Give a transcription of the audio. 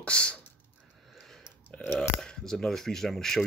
There's another feature that I'm going to show